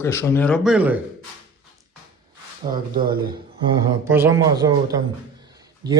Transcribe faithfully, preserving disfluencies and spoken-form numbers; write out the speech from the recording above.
Поки що не робили. Так, далі. Ага, позамазував там.